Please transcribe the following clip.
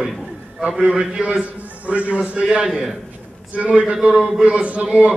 А превратилась в противостояние, ценой которого было само.